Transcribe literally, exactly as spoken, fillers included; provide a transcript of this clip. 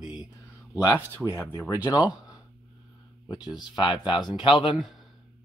The left, we have the original, which is five thousand Kelvin.